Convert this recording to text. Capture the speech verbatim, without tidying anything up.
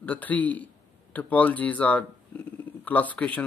The three topologies are classification.